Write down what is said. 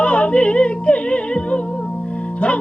믿기는.